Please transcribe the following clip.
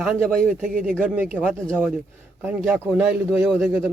સાંજે ભાઈ એવી થઈ ગઈ હતી ગરમી કે વાત જ જવા દો, કારણ કે આખો નાહી લીધો એવો થઈ ગયો.